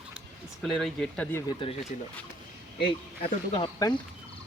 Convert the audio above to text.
স্কুলের ওই গেটটা দিয়ে ভেতরে এসেছিল, এই এতটুকু হাফ প্যান্ট।